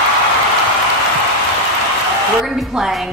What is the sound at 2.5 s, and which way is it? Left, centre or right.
Speech, centre.